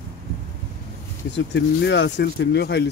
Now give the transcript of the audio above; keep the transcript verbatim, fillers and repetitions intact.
কিছু তিন্নিও আছিল, তিন্নিও খাইলি।